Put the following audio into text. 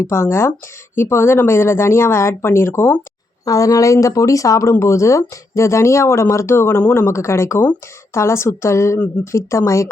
குடிப்பாங்க. இப்போ வந்து நம்ம இதில் தனியாவை ஆட் பண்ணியிருக்கோம். அதனால் இந்த பொடி சாப்பிடும்போது இந்த தனியாவோட மருத்துவ குணமும் நமக்கு கிடைக்கும். தலை சுத்தல், பித்த மயக்கம்.